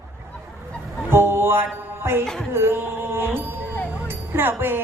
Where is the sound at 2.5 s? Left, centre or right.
Right.